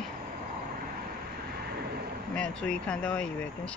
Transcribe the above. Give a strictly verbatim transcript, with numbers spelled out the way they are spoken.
没有注意看，都会以为跟。